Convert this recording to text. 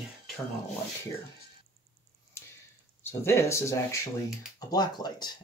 Turn on a light here. So this is actually a black light.